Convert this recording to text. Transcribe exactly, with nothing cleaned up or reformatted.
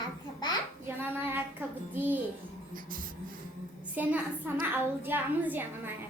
Ayakkabı. Yanan ayakkabı değil. Seni, sana alacağımız yanan ayakkabı.